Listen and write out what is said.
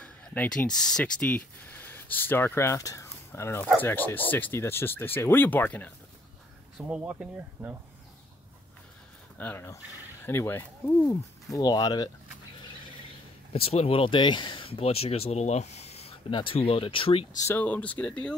1960 Starcraft. I don't know if it's actually a 60. That's just, they say, what are you barking at? Someone walking here? No. I don't know. Anyway, ooh, a little out of it. Been splitting wood all day. Blood sugar's a little low, but not too low to treat. So I'm just gonna deal.